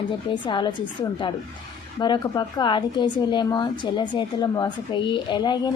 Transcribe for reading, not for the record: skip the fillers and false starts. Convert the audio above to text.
అని చెప్పేసి ఆలోచిస్తూ ఉంటాడు. మరొక పక్క ఆదికేశవులేమో చెల్లె చేతిలో మోసపోయి ఎలాగైనా.